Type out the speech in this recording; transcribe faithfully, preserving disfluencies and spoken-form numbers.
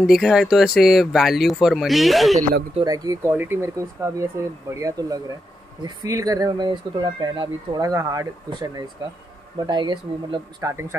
देखा है तो ऐसे value for money ऐसे लग तो रहा है कि क्वालिटी मेरे को इसका भी ऐसे बढ़िया तो लग रहा है। ऐसे फील करने में मैंने इसको थोड़ा पहना भी, थोड़ा सा हार्ड कुशन है इसका, but I guess वो मतलब स्टार्टिंग।